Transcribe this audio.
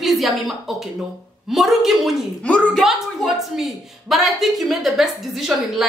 Please, Yami. Okay, no. Murugi Munyi. Murugi Munyi. Don't quote me, but I think you made the best decision in life.